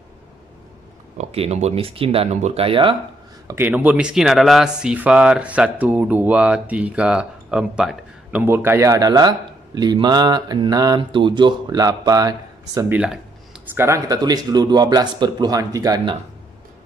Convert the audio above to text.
Okey, nombor miskin dan nombor kaya. Okey, nombor miskin adalah 0, 1, 2, 3, 4. Nombor kaya adalah 5, 6, 7, 8, 9. Sekarang kita tulis dulu 12.36.